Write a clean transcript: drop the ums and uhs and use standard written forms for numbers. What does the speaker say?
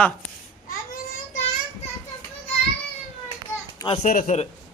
సరే సరే.